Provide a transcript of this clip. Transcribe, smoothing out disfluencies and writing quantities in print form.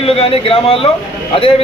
కానీ గ్రామాల్లో అదే.